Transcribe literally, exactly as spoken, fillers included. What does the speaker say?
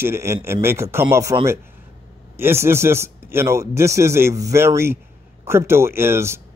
And, and make a come up from it. It's, it's just, you know, this is a very, crypto is.